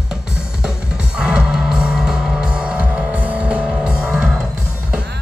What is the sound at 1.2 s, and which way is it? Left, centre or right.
Music, centre.